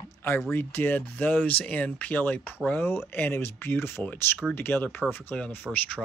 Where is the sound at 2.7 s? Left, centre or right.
Left.